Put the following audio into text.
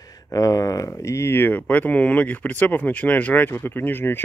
И поэтому у многих прицепов начинает жрать вот эту нижнюю часть.